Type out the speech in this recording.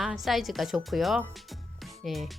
사이즈가 좋고요. 네.